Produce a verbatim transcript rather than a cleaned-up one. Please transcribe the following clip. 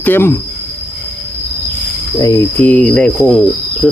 เต็ม ไอ้ที่ได้โค้งสุด